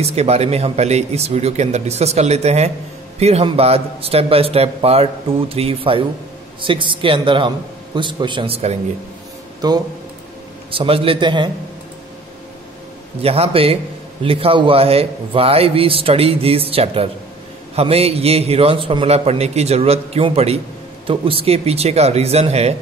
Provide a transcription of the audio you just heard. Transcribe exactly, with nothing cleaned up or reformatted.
इसके बारे में हम पहले इस वीडियो के अंदर डिस्कस कर लेते हैं, फिर हम बाद step by step part two three five six के अंदर हम कुछ क्वेश्चंस करेंगे। तो समझ लेते हैं। यहाँ पे लिखा हुआ है why we study this chapter, हमें ये हीरोन्स फार्मूला पढ़ने की ज़रूरत क्यों पड़ी, तो उसके पीछे का रीज़न है।